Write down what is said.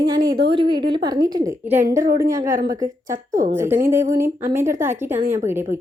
ഞാൻ ഏതോ ഒരു വീഡിയോയിൽ പറഞ്ഞിട്ടുണ്ട്. ഈ രണ്ട് റോഡ് ഞാൻ കയറുമ്പോൾക്ക് ചത്തു പോകും. സുട്ടനെയും ദേവുവിനെയും അമ്മേന്റെ അടുത്ത് ആക്കിയിട്ടാണ് ഞാൻ പീടിയെ പോയിട്ട്.